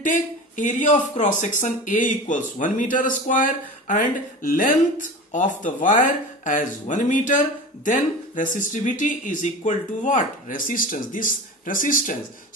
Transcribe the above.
Take area of cross section A equals 1 meter square and length of the wire as 1 meter, then resistivity is equal to what? Resistance, this resistance.